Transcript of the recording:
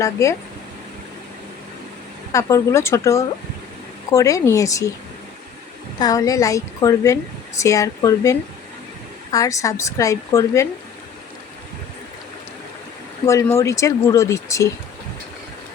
লাগে। পাঁপড়গুলো ছোট করে নিয়েছি। তাহলে লাইক করবেন, শেয়ার করবেন আর সাবস্ক্রাইব করবেন। গোলমরিচের গুঁড়ো দিচ্ছি।